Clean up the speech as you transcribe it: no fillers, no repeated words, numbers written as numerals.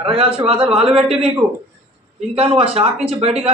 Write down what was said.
కర్రగాల్చి వాతలు వాళ్ళు పెట్టి నీకు ఇంకా నువ్వు ఆ షాక్ నుంచి బయటికి.